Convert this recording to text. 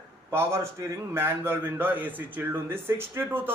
Power steering, manual window, AC chilled ఉంది. 62.